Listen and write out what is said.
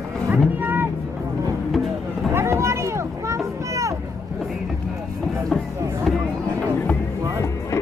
Every one of you, come on, let's go.